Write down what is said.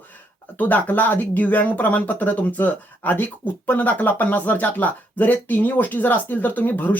तो दाखला अधिक दिव्यांग प्रमाणपत्र तुमचं अधिक उत्पन्न दाखला 50,000च्या आतला, जर हे तिन्ही गोष्टी जर असतील तर तुम्ही भरू.